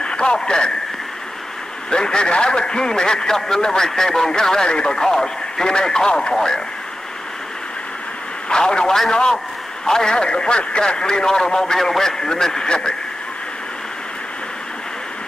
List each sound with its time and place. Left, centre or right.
0.0 s speech: left
1.9 s a man's voice: centre
8.5 s a man's voice: left